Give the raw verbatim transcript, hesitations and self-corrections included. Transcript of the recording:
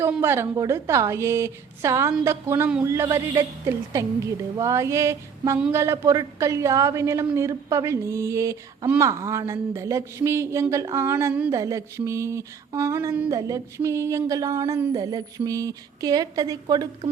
வரங்கொடு தாயே. சாந்த குணம் உள்ளவரிடத்தில் தங்கிடுவாயே. மங்கள பொருட்கள் யாவினிலும் நிற்பவள் நீயே. அம்மா ஆனந்த லக்ஷ்மி எங்கள் ஆனந்த லக்ஷ்மி, ஆனந்த லக்ஷ்மி எங்கள் ஆனந்த லக்ஷ்மி. கேட்டதை கொடுக்கும்.